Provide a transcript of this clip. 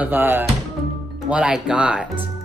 Of what I got.